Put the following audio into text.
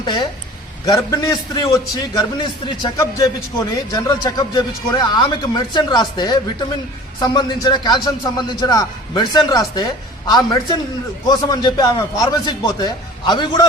అంటే గర్భిణీ స్త్రీ వచ్చి గర్భిణీ స్త్రీ చెకప్ చేయించుకొని, జనరల్ చెకప్ చేయించుకొని ఆమెకు మెడిసిన్ రాస్తే, విటమిన్ సంబంధించిన, కాల్షియం సంబంధించిన మెడిసిన్ రాస్తే, ఆ మెడిసిన్ కోసం అని చెప్పి ఆమె ఫార్మసీకి పోతే అవి కూడా.